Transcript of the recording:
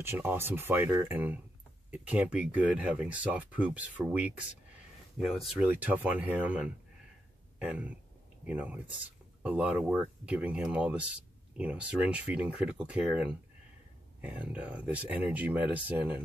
Such an awesome fighter, and it can't be good having soft poops for weeks. You know, it's really tough on him, and you know, it's a lot of work giving him all this, you know, syringe feeding, critical care, and this energy medicine.